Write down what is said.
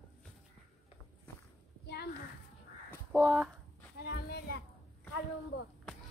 Jambo. Poa. Karamela. Kalumbo.